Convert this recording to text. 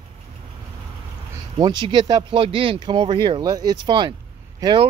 Once you get that plugged in, come over here. It's fine. Harold.